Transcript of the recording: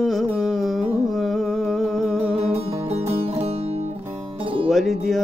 ولد.